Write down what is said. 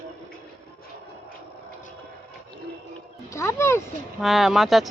হ্যাঁ, মাছ আছে।